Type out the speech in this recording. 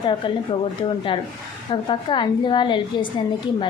ఒకరిని పొగుడుతూ ఉంటారు. ఒక పక్క అంజలి వాళ్ళు హెల్ప్ చేసినందుకు.